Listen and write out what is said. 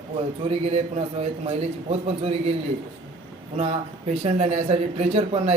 चोरी गेले. पुन्हा एक महिलेची पोत पण चोरी गेली. पुन्हा पेशंटला न्यायसाठी स्ट्रेचर पण नाही.